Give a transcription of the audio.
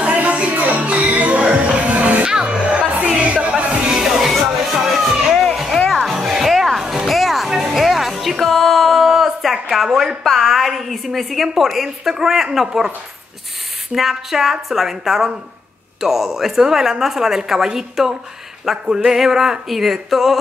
Pasito, pasito, suave, suave. Ea, ea, ea, ea. Chicos, se acabó el party. Y si me siguen por Instagram, no, por Snapchat, se lo aventaron todo. Estuve bailando hasta la del caballito, la culebra y de todo.